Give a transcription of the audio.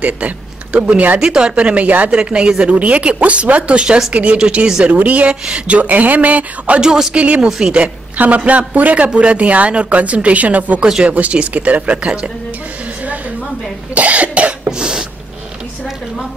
देता है। तो बुनियादी तौर पर हमें याद रखना ये ज़रूरी है कि उस वक्त उस शख्स के लिए जो चीज़ ज़रूरी है, जो अहम है और जो उसके लिए मुफीद है, हम अपना पूरा का पूरा ध्यान और कंसंट्रेशन और फोकस जो है वो उस चीज़ की तरफ रखा जाए। तीसरा कलमा बैठ के तीसरा कलमा।